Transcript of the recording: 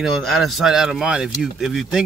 You know, out of sight, out of mind. If you think